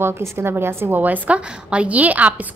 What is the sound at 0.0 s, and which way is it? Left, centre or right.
A woman's voice, right.